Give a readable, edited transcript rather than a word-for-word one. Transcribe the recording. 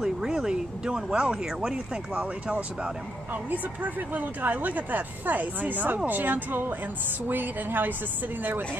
Really doing well here. What do you think, Lolly? Tell us about him. Oh, he's a perfect little guy. Look at that face. He's so gentle and sweet, and how he's just sitting there with